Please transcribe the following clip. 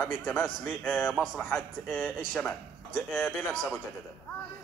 التماس لمصلحة الشمال بلمسة مجددة.